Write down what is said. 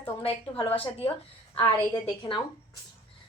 তোমরা একটু ভালোবাসা দিও। আর এই যে দেখে নাও।